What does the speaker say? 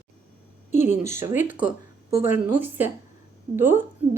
І він швидко повернувся до.